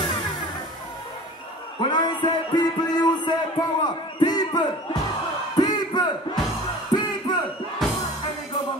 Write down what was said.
When I say people, you say power. People, people, people. Any government.